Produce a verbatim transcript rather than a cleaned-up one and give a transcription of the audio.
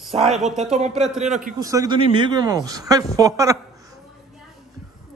Sai, vou até tomar um pré-treino aqui com o sangue do inimigo, irmão. Sai fora.